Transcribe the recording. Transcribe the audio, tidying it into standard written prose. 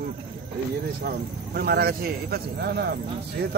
মানে মারা গেছে এই পাশে? না না, সে।